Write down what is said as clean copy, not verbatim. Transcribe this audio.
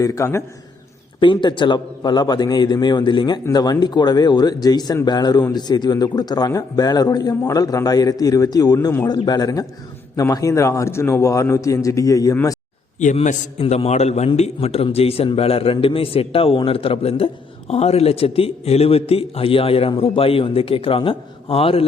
இருக்காங்க. பெயிண்ட் டச்செல்லாம் பார்த்தீங்கன்னா எதுவுமே வந்து இல்லைங்க. இந்த வண்டி கூடவே ஒரு ஜெய்சன் பேலரும் வந்து சேர்த்து வந்து கொடுத்துட்றாங்க. பேலருடைய மாடல் 2021 மாடல் பேலருங்க. இந்த மஹேந்திரா அர்ஜுனோவோ 605 DI MS இந்த மாடல் வண்டி மற்றும் ஜெய்சன் பேலர் ரெண்டுமே செட்டாக ஓனர் தரப்புலேருந்து 6,75,000 ரூபாய் வந்து கேட்குறாங்க. 6.